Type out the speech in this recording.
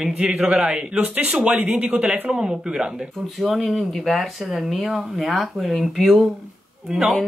Quindi ti ritroverai lo stesso uguale identico telefono, ma un po' più grande. Funzioni diverse dal mio? Ne ha quello in più? No.